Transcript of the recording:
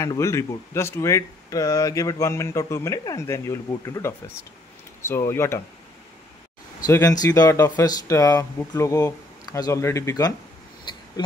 And we'll reboot. Just wait, give it 1 minute or 2 minutes, and then you will boot into Duffest. So your turn. So you can see the Duffest boot logo has already begun. We'll